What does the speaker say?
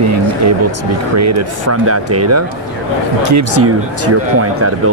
Being able to be created from that data gives you, to your point, that ability.